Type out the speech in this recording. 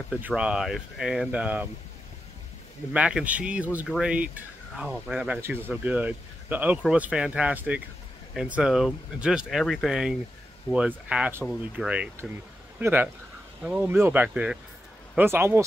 The drive. And the mac and cheese was great. Oh man, that mac and cheese was so good. The okra was fantastic. And so just everything was absolutely great. And look at that little meal back there. It's almost